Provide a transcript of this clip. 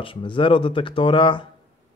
Zobaczmy, 0 detektora.